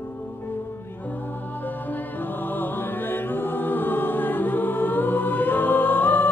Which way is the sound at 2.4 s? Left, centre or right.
Left.